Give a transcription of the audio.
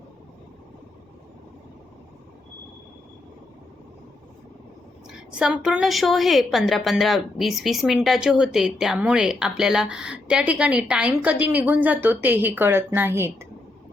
संपूर्ण शो हे 15-15, 20-20 मिनिटाचे होते, त्यामुळे आपल्याला त्या ठिकाणी टाईम कधी निघून जातो तेही कळत नाहीत.